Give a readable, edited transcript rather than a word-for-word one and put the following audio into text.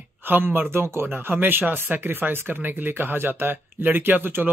हम मर्दों को ना हमेशा सेक्रीफाइस करने के लिए कहा जाता है। लड़कियां तो चलो।